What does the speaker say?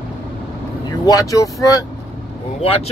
You watch your front and watch